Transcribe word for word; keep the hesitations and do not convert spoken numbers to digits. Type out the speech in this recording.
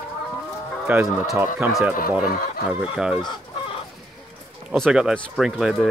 Goes in the top, comes out the bottom, over it goes. Also got that sprinkler there.